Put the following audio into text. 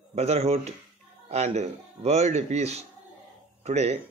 brotherhood and world peace today.